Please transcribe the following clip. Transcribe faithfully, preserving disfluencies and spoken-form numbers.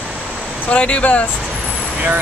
It's what I do best. We are.